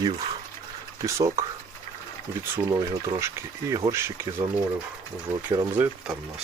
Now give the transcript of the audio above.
Пісок, відсунув його трошки і горщики занурив в керамзит там на.